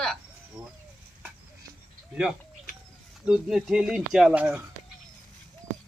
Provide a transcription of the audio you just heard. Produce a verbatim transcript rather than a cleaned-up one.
લ્યો, દૂધની થેલી ને ચા લાયો.